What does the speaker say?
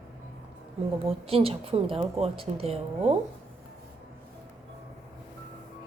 뭔가 멋진 작품이 나올 것 같은데요.